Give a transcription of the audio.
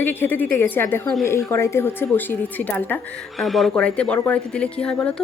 খেতে দিতে গেছি। আর দেখো আমি এই কড়াইতে হচ্ছে বসিয়ে দিচ্ছি ডালটা, বড় কড়াইতে। বড় কড়াইতে দিলে কী হয় বলো তো,